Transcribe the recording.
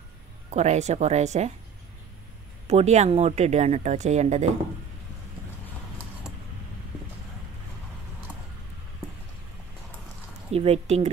കുറേശ്ശെ കുറേശ്ശെ പൊടി അങ്ങോട്ട് ഇടുകയാണ് കേട്ടോ ചെയ്യേണ്ടത്. ഈ വെറ്റിംഗ്.